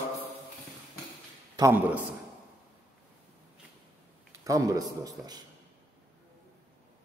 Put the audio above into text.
Tam burası. Tam burası dostlar.